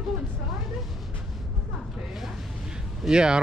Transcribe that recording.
Go inside? That's not fair. Yeah.